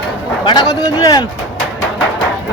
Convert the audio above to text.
বাটা কত করে দিলেন?